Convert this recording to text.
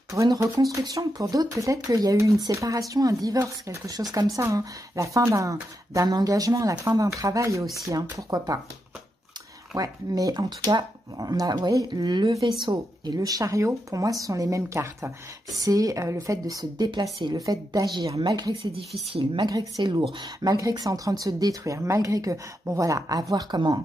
Pour une reconstruction, pour d'autres, peut-être qu'il y a eu une séparation, un divorce, quelque chose comme ça. Hein. La fin d'un engagement, la fin d'un travail aussi, hein, pourquoi pas. Ouais, mais en tout cas, on a, vous voyez, le vaisseau et le chariot, pour moi, ce sont les mêmes cartes. C'est le fait de se déplacer, le fait d'agir, malgré que c'est difficile, malgré que c'est lourd, malgré que c'est en train de se détruire, malgré que, bon voilà, à voir comment.